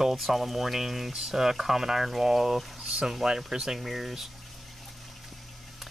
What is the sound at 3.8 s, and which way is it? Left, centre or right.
Speech, centre.